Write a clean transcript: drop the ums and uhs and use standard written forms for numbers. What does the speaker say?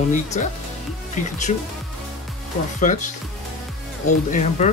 Ponyta, Pikachu, Farfetch'd, Old Amber.